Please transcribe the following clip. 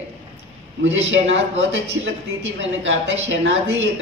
मुझे शहनाज बहुत अच्छी लगती थी। मैंने कहा था शहनाज ही ये।